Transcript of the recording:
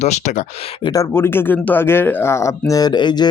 10 টাকা। এটার পরীক্ষা কিন্তু আগে আপনার এই যে।